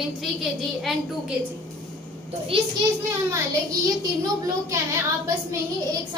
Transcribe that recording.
3 kg and 2 kg। तो इस case में हम मान लें कि ये तीनों ब्लॉक क्या है, आपस में ही एक।